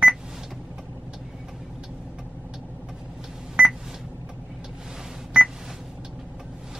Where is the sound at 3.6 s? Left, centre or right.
Right.